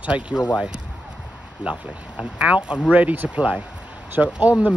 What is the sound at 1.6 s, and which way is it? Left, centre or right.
Speech, centre.